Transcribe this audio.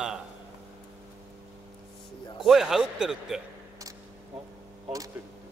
声はうってるって。あ、はうってるって。